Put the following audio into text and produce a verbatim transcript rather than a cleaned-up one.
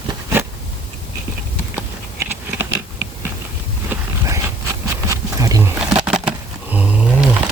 ไป หน้าดิน โอ้